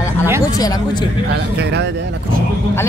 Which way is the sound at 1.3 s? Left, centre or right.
Right.